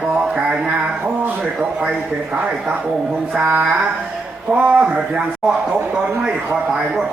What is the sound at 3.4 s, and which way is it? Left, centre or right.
Speech, right.